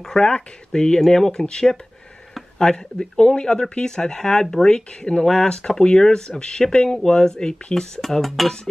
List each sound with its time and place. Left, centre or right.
0.0 s speech: centre
8.0 s speech: centre